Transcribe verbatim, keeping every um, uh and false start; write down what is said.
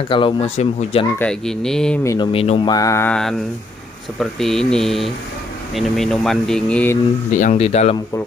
Kalau musim hujan kayak gini, minum minuman seperti ini, minum minuman dingin yang di dalam kulkas.